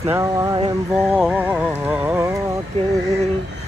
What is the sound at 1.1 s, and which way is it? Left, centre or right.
Music, centre.